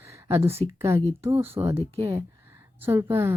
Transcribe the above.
ಅದು ಸಿಕ್ಕಾಗಿತ್ತು. ಸೊ ಅದಕ್ಕೆ ಸ್ವಲ್ಪ.